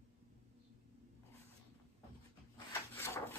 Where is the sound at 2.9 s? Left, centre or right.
Centre.